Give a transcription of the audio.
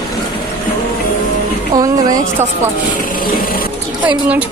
10 liraya kitap var. Ay, bunları çok